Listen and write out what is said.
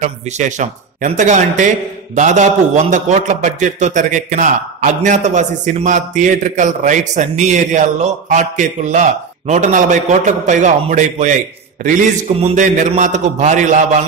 విశేషం. ఎంతగా అంటే దాదాపు 100 కోట్ల బడ్జెట్ తో తెరకెక్కిన అజ్ఞాతవాసి cinema theatrical rights అన్ని ఏరియాల్లో హాట్ కేకుల్లా 140 కోట్లకు పైగా అమ్ముడైపోయాయి. రిలీజ్ కు ముందే నిర్మాతకు భారీ లాభాలను